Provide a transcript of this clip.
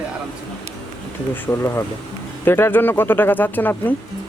থেকে 16 হবে। তো এটার জন্য কত টাকা চাচ্ছেন আপনি?